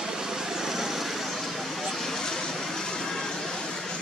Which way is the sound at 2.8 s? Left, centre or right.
Left.